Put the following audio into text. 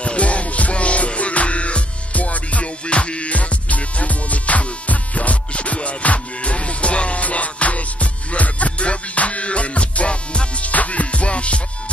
Over there, party over here. And if you wanna trip, we got the straps near. I'm a ride like us, platinum every year, and the Bible is fear.